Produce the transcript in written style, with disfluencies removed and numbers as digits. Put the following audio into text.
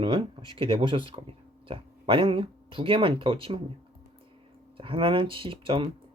쉽게 내보셨을 겁니다. 자, 만약요, 두 개만 있다고 치면요. 자, 하나는 70.